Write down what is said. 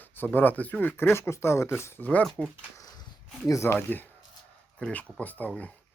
Собирати цю кришку, ставити зверху і ззаді кришку поставлю.